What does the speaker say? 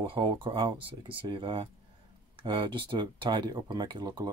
Hole cut out, so you can see there, just to tidy it up and make it look a